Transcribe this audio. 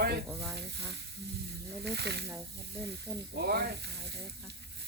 ปลูกเอาไว้นะคะไม่รู้เป็นไรค่ะเริ่มต้น โอ้ย ตายแล้วนะคะ